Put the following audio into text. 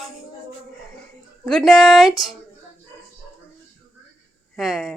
Good night. হ্যাঁ।